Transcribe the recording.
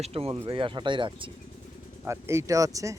মিলবে এই আশাটাই রাখছি। আর এইটা হচ্ছে।